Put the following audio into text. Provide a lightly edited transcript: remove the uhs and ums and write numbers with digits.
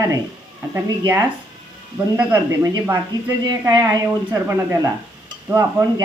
आहे. आता मी गॅस बंद करते, म्हणजे बाकीचं जे काय आहे ओलसरपणा त्याला तो आपण.